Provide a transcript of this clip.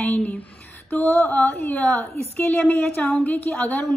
ही नहीं। तो इसके लिए मैं ये चाहूँगी कि अगर।